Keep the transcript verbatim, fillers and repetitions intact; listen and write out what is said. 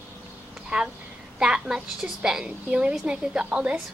Have that much to spend. The only reason I could get all this